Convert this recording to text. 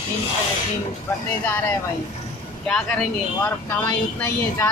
दिन पर दिन बढ़ते जा रहे हैं भाई, क्या करेंगे। और कमाई उतना ही है।